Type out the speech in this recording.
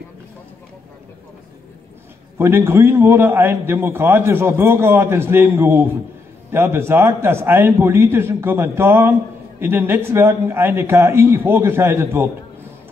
Von den Grünen wurde ein demokratischer Bürgerrat ins Leben gerufen, der besagt, dass allen politischen Kommentaren in den Netzwerken eine KI vorgeschaltet wird.